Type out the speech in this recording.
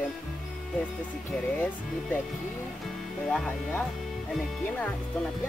Si querés irte aquí, te das allá, en la esquina está una tienda.